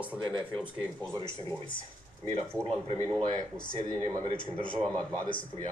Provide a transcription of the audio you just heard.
Proslavljene filmske i pozorišne glumice. Mira Furlan preminula je u Sjedinjenim Američkim Državama 20.